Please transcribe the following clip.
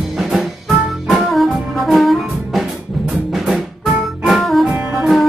(no speech)